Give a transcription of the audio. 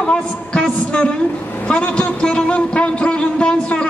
Kasların hareketlerinin kontrolünden sorumlu.